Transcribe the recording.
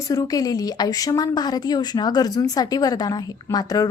सुरू केलेली आयुष्यमान भारत योजना गरजूंसाठी वरदान आहे. मात्र.